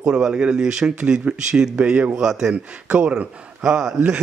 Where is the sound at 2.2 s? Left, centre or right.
Centre.